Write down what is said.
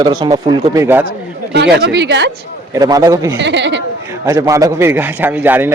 যতটা সম্ভব ফুলকপির গাছ, ঠিক আছে? বাঁধাকপির গাছ। এটা বাঁধাকপি। আচ্ছা, বাঁধাকপির গাছ, আমি জানি না।